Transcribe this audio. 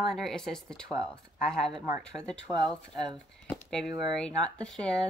Calendar, it says the 12th. I have it marked for the 12th of February, not the 5th.